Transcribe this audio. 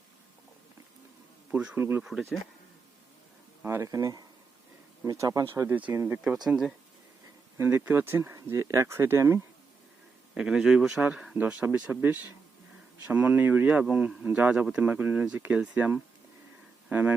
পুরুষ ফুলগুলো ফুটেছে। আর এখানে আমি চাপান সার দিয়েছি। এখানে দেখতে পাচ্ছেন যে এক সাইডে আমি এখানে জৈব সার 10-26-26, সামান্য ইউরিয়া এবং যা যাবতীয় মাইক্রোনিউট্রিয়েন্ট রয়েছে ক্যালসিয়াম।